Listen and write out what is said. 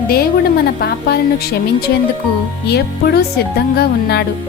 దేవుడు మన పాపాలను క్షమించేందుకు ఎప్పుడూ సిద్ధంగా ఉన్నాడు.